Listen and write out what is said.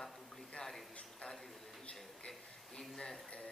Pubblicare i risultati delle ricerche in